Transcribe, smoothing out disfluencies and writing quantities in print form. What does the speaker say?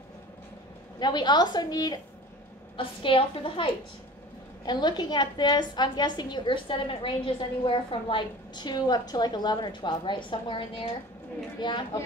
Now we also need a scale for the height. And looking at this, I'm guessing your sediment range is anywhere from like 2 up to like 11 or 12, right? Somewhere in there? Yeah?